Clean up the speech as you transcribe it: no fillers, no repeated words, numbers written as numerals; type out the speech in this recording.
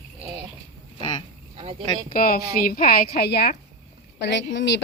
เออ อ่ะ เจ๊ แล้วก็ฝีพายคายักป้าเล็กไม่มี